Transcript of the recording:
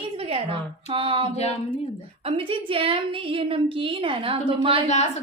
वगैरह। हाँ, जाम नहीं होता। अम्मी जी, जैम नहीं, ये नमकीन है ना, तो लगा।